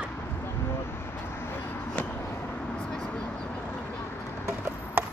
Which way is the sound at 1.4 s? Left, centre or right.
Left.